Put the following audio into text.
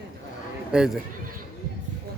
এই যে।